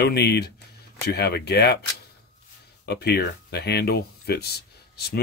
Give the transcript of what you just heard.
No need to have a gap up here. The handle fits smooth.